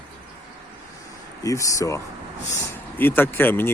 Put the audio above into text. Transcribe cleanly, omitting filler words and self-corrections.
І все. І таке мені.